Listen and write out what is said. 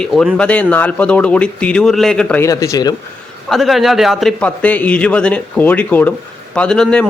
9:40 തിരൂരിലേക്ക് train എത്തിച്ചേരും. അത് കഴിഞ്ഞാൽ രാത്രി 10:20 കോഴിക്കോടും 11.